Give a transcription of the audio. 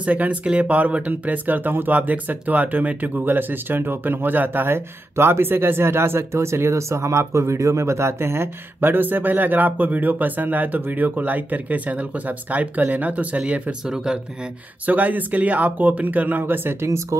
Seconds के लिए power button press करता हूं तो आप देख सकते हो automatic Google assistant open हो जाता है। तो आप इसे कैसे हटा सकते हो, चलिए दोस्तों हम आपको वीडियो में बताते हैं। बट उससे पहले अगर आपको वीडियो पसंद आए तो वीडियो को लाइक करके चैनल को सब्सक्राइब कर लेना। तो चलिए फिर शुरू करते हैं। सो गाइस, इसके लिए आपको ओपन करना होगा सेटिंग्स को।